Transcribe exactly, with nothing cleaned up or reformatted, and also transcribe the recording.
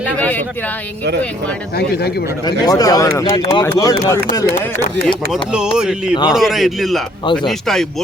ನೀವೇ ಹೇಳ್ತೀರಾ ಹೆಂಗಿತ್ತು, ಹೆಂಗ್ ಮಾಡಿದ್ವಿ. Thank you, thank you madam. ಕನಿಷ್ಠ ಈ ಬೋರ್ಡ್ ಬಂದ್ಮೇಲೆ ಈ ಮೊದ್ಲು ಇಲ್ಲಿ ನೋಡೋರೇ ಇರ್ಲಿಲ್ಲ. ಕನಿಷ್ಠ ಈ.